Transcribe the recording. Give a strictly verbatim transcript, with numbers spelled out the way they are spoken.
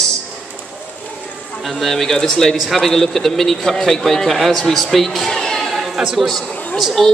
And there we go. This lady's having a look at the mini cupcake maker as we speak. Of course, it's all.